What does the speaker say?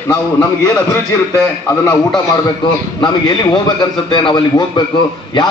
ನಾವು ನಮ್ಗೆ ಏನ್ ಅಭಿರುಚಿ ಇರುತ್ತೆ ಅದನ್ನ ಊಟ ಮಾಡಬೇಕು. ನಮಗೆ ಎಲ್ಲಿಗೆ ಹೋಗ್ಬೇಕನ್ಸುತ್ತೆ ನಾವು ಅಲ್ಲಿಗೆ ಹೋಗ್ಬೇಕು.